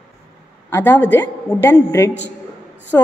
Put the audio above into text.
அதாவது உடன் bridge. So